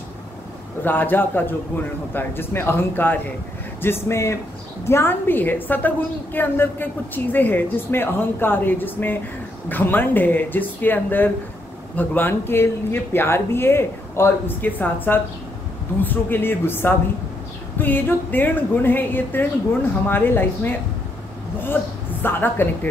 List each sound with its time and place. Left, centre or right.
0.8 s a woman's voice: left
22.2 s a woman's voice: left